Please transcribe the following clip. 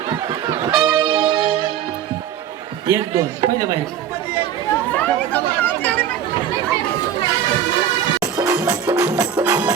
एक दोन पहिले बाहेर.